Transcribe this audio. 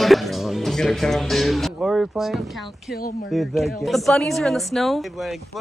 I'm gonna come, dude. What were we playing? Count, kill, murder, Dude, kill. The bunnies are in the snow.